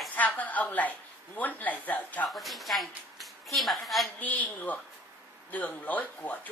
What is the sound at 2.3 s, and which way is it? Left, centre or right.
A woman's voice, centre.